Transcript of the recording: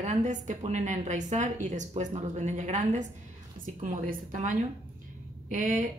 Grandes que ponen a enraizar y después nos los venden ya grandes, así como de este tamaño.